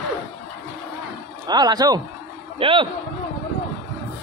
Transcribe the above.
Ah, langsung. Yuk.